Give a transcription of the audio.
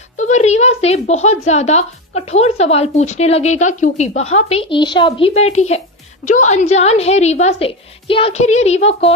तो वह रीवा से बहुत ज्यादा कठोर सवाल पूछने लगेगा, क्योंकि वहां पे ईशा भी बैठी है जो अनजान है रीवा से कि आखिर ये रीवा कौन।